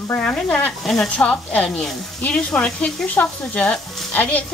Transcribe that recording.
Browning that and a chopped onion. You just want to cook your sausage up. I didn't